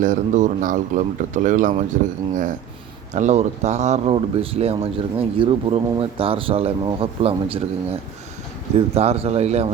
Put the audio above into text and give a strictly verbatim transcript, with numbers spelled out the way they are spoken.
இருந்து ஒரு நாலு கிலோமீட்டர் தொலைவில் அமைஞ்சிருக்குங்க. நல்ல ஒரு தார் ரோடு பேஸ்லேயே அமைஞ்சிருக்குங்க. இருபுறமுமே தார் சாலை முகப்பில் அமைஞ்சிருக்குங்க. இது தார் சாலையிலே.